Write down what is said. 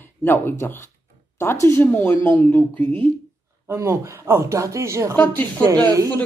Nou, ik dacht, dat is een mooi monddoekie. Oh, dat is een goed Dat is voor de